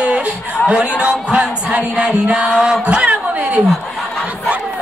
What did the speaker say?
Olina onkwantaliralira okola mubiri.